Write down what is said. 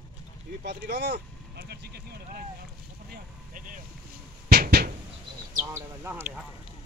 یہ پتلی بابا۔